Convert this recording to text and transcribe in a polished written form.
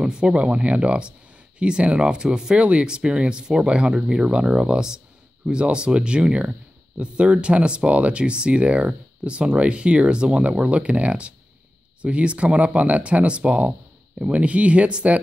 And 4x1 handoffs. He's handed off to a fairly experienced 4x100 meter runner of us, who's also a junior. The third tennis ball that you see there, this one right here, is the one that we're looking at. So he's coming up on that tennis ball, and when he hits that